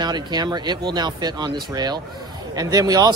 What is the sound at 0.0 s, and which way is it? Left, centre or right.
A man's voice, centre.